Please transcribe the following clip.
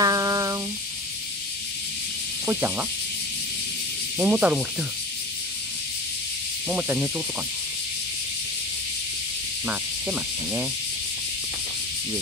ーん。こいちゃんは？桃太郎も来てる。ももちゃん寝とうとかな。待って待ってね。上。